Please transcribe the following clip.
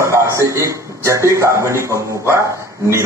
प्रकार से एक जटिल कार्बनिक अणुओं का।